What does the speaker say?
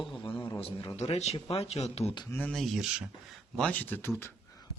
Воно розміру. До речі, патіо тут не найгірше. Бачите, тут.